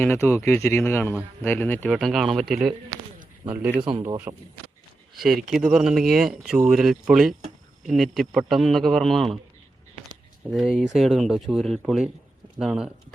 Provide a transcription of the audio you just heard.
ഇങ്ങനെ തൂക്കി വെച്ചിരിക്കുന്നത് കാണുന്നത്. എന്തായാലും നെറ്റിപ്പട്ടം കാണാൻ പറ്റിയാൽ നല്ലൊരു സന്തോഷം. ശരിക്കും ഇത് പറഞ്ഞിട്ടുണ്ടെങ്കിൽ ചൂരൽപ്പുളി നെറ്റിപ്പട്ടം എന്നൊക്കെ പറഞ്ഞതാണ്. അത് ഈ സൈഡ് കണ്ടോ, ചൂരൽപ്പുളി ഇതാണ്.